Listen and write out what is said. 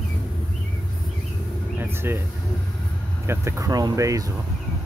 That's it. Got the chrome bezel.